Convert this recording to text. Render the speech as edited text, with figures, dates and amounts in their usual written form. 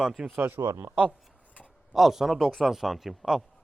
Santim saç var mı? Al. Al sana 90 santim. Al.